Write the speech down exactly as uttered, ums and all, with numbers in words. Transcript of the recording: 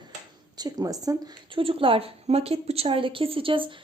Çıkmasın. Çocuklar, maket bıçağıyla keseceğiz.